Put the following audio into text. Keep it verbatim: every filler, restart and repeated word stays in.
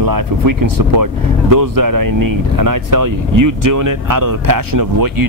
Life if we can support those that are in need. And I tell you, you doing it out of the passion of what you